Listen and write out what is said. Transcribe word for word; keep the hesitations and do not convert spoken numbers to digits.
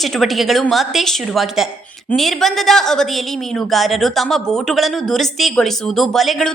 ಚಟುವಟಿಕೆಗಳು ಮತ್ತೆ ಶುರುವಾಗಿದೆ. ನಿರ್ಬಂಧದ ಅವಧಿಯಲ್ಲಿ ಮೀನುಗಾರರು ತಮ್ಮ ಬೋಟುಗಳನ್ನು ದುರಸ್ತಿಗೊಳಿಸುವುದು, ಬಲೆಗಳು.